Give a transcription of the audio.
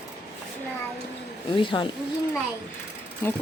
Vihaan.